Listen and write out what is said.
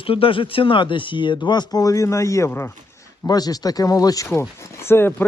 Тут навіть ціна десь є, 2,5 євро. Бачиш, таке молочко. Це.